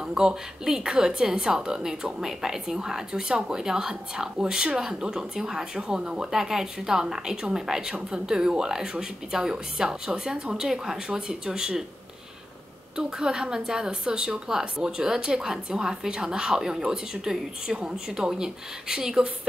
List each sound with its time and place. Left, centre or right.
0.0 s a woman's voice: centre
12.9 s a woman's voice: centre